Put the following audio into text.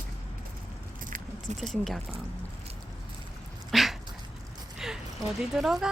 진짜 신기하다. 어디 들어가?